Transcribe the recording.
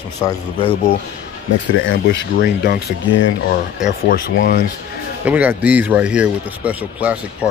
Some sizes available. Next to the Ambush Green Dunks again are Air Force Ones. Then we got these right here with the special plastic part.